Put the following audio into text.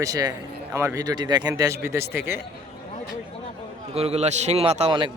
এসে আমার ভিডিওটি দেখেন দেশ বিদেশ থেকে। গরুগুলোর শিং মাথা অনেক।